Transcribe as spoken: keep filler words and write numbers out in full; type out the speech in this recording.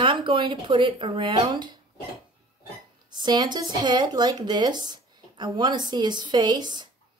I'm going to put it around Santa's head like this. I want to see his face.